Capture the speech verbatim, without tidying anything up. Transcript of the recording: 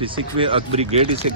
सिखवें Akbari gate इसे।